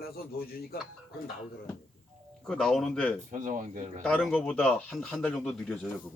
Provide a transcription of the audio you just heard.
그래서 넣어주니까 그건 나오더라고요. 그거 나오는데 편성황대를 다른 거보다 한 달 정도 느려져요, 그거.